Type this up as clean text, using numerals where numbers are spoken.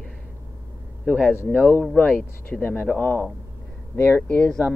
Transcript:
who has no rights to them at all. There is a